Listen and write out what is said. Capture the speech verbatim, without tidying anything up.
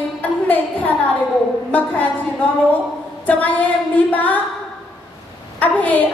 အနှိမ်ခံတာတွေကိုမခံချင်တော့လို့ကျမရဲ့မိဘအဖေ။